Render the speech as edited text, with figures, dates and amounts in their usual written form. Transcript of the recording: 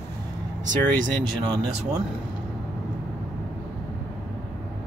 Series engine on this one.